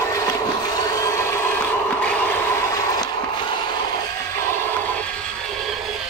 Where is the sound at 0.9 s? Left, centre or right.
Left.